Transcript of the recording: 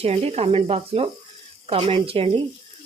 చేయండి, కామెంట్ బాక్స్లో కామెంట్ చేయండి.